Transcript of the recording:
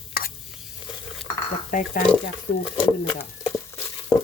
จะแตกต่างจากสูตรอื่นนะเจ้า